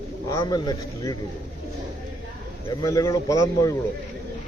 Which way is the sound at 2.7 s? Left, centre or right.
Centre.